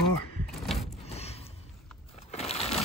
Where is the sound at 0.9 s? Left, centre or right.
Centre.